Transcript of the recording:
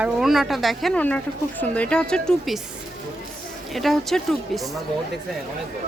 আর ওড়নাটা দেখেন, ওড়নাটা খুব সুন্দর। এটা হচ্ছে টু পিস, এটা হচ্ছে টু পিস। ওড়নার বহর দেখছেন, অনেক বড়।